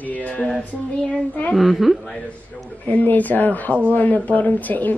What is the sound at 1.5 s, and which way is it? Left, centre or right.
Speech, centre.